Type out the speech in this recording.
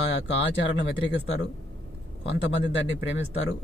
యొక్క ఆచారాలను వ్యతిరేకిస్తారు, కొంతమంది దాన్ని ప్రేమిస్తారు.